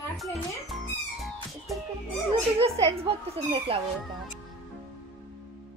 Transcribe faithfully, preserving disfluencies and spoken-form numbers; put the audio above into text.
इसको इसको सेंस बहुत पसंद है फ्लावर का।